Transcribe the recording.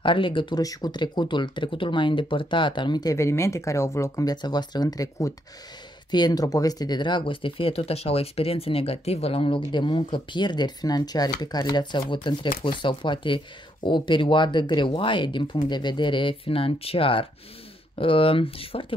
Are legătură și cu trecutul, trecutul mai îndepărtat, anumite evenimente care au avut loc în viața voastră în trecut, fie într-o poveste de dragoste, fie tot așa o experiență negativă la un loc de muncă, pierderi financiare pe care le-ați avut în trecut sau poate o perioadă greoaie din punct de vedere financiar. Și foarte